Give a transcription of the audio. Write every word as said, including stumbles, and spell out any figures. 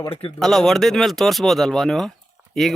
ಅಲ್ಲ, ಹೊಡೆದಿದ್ಮೇಲೆ ತೋರಿಸ್ಬೋದಲ್ವಾ ನೀವು ಈಗ?